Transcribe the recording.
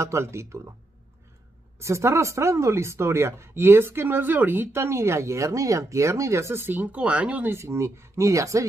Al título. Se está arrastrando la historia. Y es que no es de ahorita, ni de ayer, ni de antier, ni de hace 5 años, ni de hace